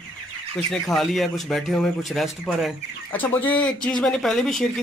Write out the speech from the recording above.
कुछ ने खा लिया, कुछ बैठे हुए हैं, कुछ रेस्ट पर हैं। अच्छा, मुझे एक चीज़ मैंने पहले भी शेयर की।